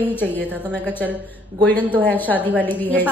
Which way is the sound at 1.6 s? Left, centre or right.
Centre.